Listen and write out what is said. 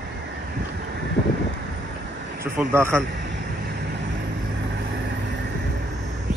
شوفوا الداخل.